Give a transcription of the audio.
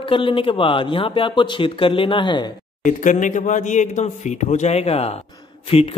कर लेने के बाद यहाँ पे आपको छेद कर लेना है। छेद करने के बाद ये एकदम फिट हो जाएगा। फिट।